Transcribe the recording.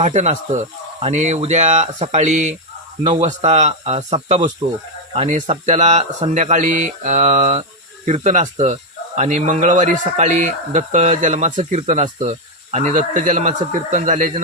उद्घाटन असतं आणि उद्या सकाळी 9 वाजता सप्ताह बसतो आणि सप्त्याला संध्याकाळी कीर्तन असतं आणि मंगळवारी सकाळी दत्त जन्माचं कीर्तन असतं आणि दत्त जन्माचं कीर्तन झाल्याच्या.